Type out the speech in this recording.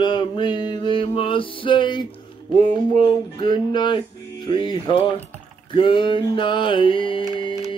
I really must say, whoa, whoa, good night, sweetheart, good night.